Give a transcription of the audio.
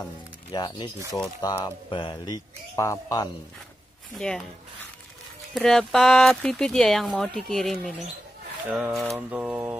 Yakni di kota Balikpapan. Ya. Berapa bibit ya yang mau dikirim ini? Untuk